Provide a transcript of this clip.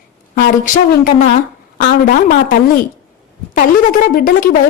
ఆ రిక్షా వెంకన్న, ఆవిడ మా తల్లి, తల్లి దగ్గర బిడ్డలకి భయం.